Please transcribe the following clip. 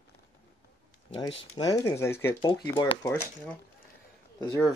Nice. Now everything's nice kit. Bulky boy, of course. You know, the Zero.